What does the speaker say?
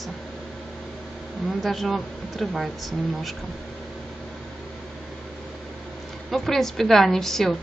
Ну, даже он отрывается немножко. Ну, в принципе, да, они все вот.